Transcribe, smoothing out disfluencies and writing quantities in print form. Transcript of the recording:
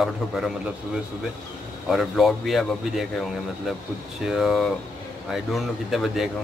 Out कर रहा हूँ, मतलब सुबह सुबह। और ब्लॉग भी आप अभी देख रहे होंगे, मतलब कुछ I don't know कितने बजे देख रहे होंगे।